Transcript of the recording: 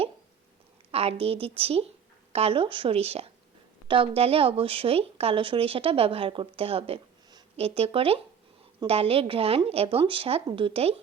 আর দিয়ে দিচ্ছি কালো সরিষা। টক ডালে অবশ্যই কালো সরিষাটা ব্যবহার করতে হবে, এতে করে ডালের ঘ্রাণ এবং স্বাদ দুটাই।